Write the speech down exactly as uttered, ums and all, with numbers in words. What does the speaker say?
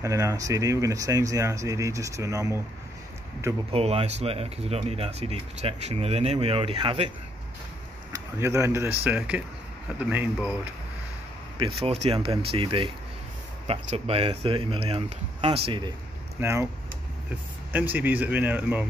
And an R C D. We're gonna change the R C D just to a normal double pole isolator because we don't need R C D protection within it, we already have it. On the other end of this circuit, at the main board, be a forty amp M C B backed up by a thirty milliamp R C D. Now, the M C Bs that are in here at the moment